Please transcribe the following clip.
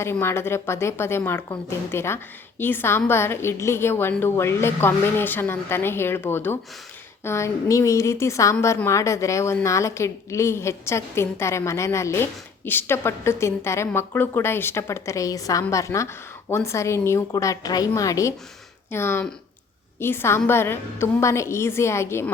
ಮಾಡಿದ್ರೆ ಪದೇ ಪದೇ ಮಾಡ್ಕೊಂಡು ತಿಂತೀರ. ಈ ಸಾಂಬಾರು ಇಡ್ಲಿಗೆ ಒಂದು ಒಳ್ಳೆ ಕಾಂಬಿನೇಷನ್ ಅಂತಲೇ ಹೇಳ್ಬೋದು. ನೀವು ಈ ರೀತಿ ಸಾಂಬಾರು ಮಾಡಿದ್ರೆ ಒಂದು 4 ಇಡ್ಲಿ ಹೆಚ್ಚಾಗಿ ತಿಂತಾರೆ ಮನೆಯಲ್ಲಿ, ಇಷ್ಟಪಟ್ಟು ತಿಂತಾರೆ, ಮಕ್ಕಳು ಕೂಡ ಇಷ್ಟಪಡ್ತಾರೆ ಈ ಸಾಂಬಾರನ್ನ. ಒಂದು ಸಾರಿ ನೀವು ಕೂಡ ಟ್ರೈ ಮಾಡಿ. ಈ ಸಾಂಬಾರು ತುಂಬಾ ಈಸಿಯಾಗಿ.